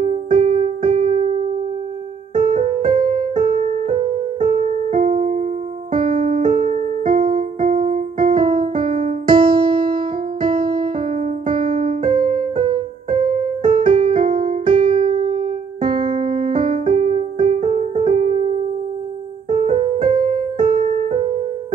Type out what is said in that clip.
(no speech)